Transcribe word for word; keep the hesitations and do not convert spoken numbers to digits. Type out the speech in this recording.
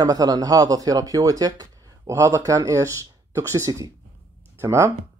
مثلا هذا therapeutic وهذا كان إيش؟ toxicity، تمام.